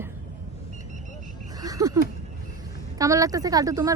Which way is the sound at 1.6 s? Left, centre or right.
Centre.